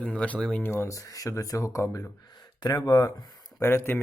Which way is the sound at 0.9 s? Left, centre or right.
Left.